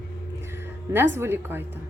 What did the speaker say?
Не зволікайте.